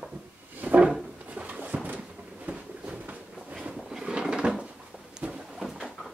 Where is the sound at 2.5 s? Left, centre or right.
Right.